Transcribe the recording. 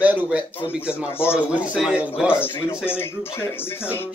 Battle rap for because my bars. What he say? What he say in the group chat? What he kind of?